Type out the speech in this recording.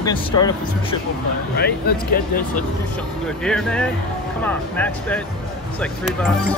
We're gonna start off with some triple play, right? Let's get this. Let's do something good here, man. Come on, max bet. It's like $3.